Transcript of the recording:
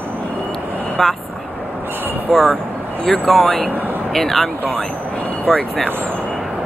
Basa, for you're going and I'm going, for example.